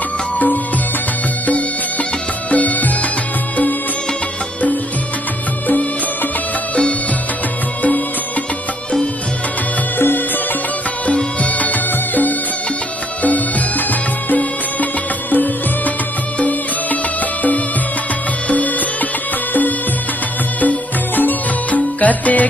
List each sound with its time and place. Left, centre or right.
2.5 s music: left
9.9 s music: left
11.1 s music: left
15.3 s music: left
20.6 s music: left